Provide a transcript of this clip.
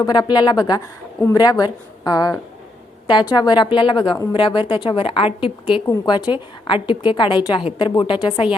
आपल्याला बघा उंबऱ्यावर त्याच्यावर आपल्याला बघा उंबऱ्यावर त्याच्यावर 8 टिपके कुंकवाचे 8 टिपके काढायचे आहेत. तर बोटाच्या साह्याने.